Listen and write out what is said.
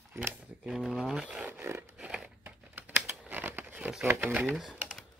This is the gaming mouse. Let's open this.